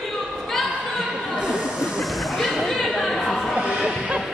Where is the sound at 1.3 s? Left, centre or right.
Centre.